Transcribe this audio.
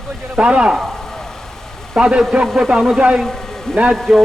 তারা তাদের যোগ্যতা অনুযায়ী ন্যায্য।